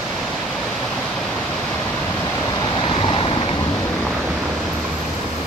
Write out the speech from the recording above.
(no speech)